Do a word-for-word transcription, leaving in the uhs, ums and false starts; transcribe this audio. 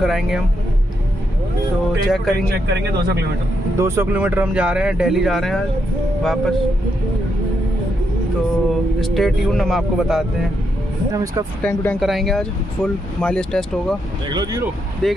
कराएंगे हम, तो चेक करेंगे चेक करेंगे दो सौ किलोमीटर। दो सौ किलोमीटर हम जा रहे हैं, दिल्ली जा रहे हैं आज वापस। तो स्टे ट्यून, हम आपको बताते हैं। हम इसका tank to tank कराएंगे आज, full mileage test होगा। देख लो जीरो। देख।